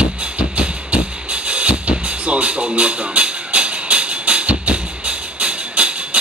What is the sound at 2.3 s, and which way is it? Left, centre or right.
Music, right.